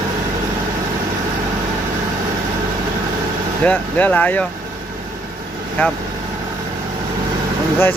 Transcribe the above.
เหลือหลายอยู่ ครับ ผมเคย